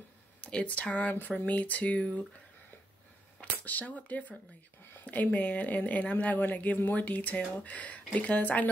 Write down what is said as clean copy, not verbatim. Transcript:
It's time for me to show up differently. Amen. And I'm not going to give more detail because I know.